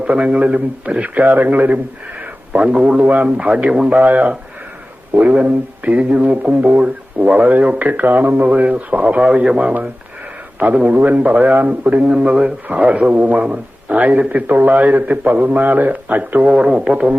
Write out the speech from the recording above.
പ്രവർത്തനങ്ങളിലും പരിഷ്കാരങ്ങളിലും പങ്കുകൊള്ളുവാൻ ഭാഗ്യമുണ്ടായ ഒരുവൻ തിരിഞ്ഞു നോക്കുമ്പോൾ വളരെയൊക്കെ കാണുന്നത് സ്വാഭാവികമാണ്. അത് മുഴുവൻ പറയാൻ ഒരുങ്ങുന്നത് സാഹസവുമാണ്. 1914 ഒക്ടോബർ 31.